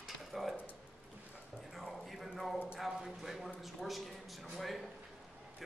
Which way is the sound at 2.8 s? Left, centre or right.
Centre.